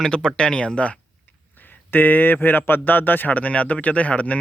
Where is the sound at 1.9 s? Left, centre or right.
Left.